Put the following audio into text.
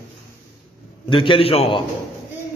De quel genre?